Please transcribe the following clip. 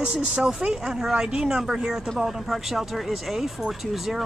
This is Sophie, and her ID number here at the Baldwin Park Shelter is A420.